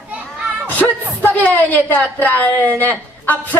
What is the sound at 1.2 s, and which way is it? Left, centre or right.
A woman's voice, left.